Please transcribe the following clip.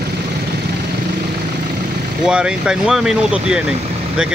49 minutos tienen de que